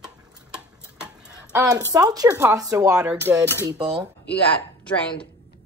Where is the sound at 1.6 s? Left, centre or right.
Centre.